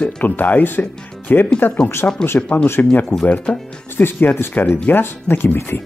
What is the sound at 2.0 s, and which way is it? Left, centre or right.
Speech, left.